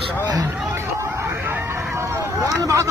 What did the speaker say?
سبحانك.